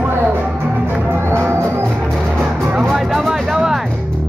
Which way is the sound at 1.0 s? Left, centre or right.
Right.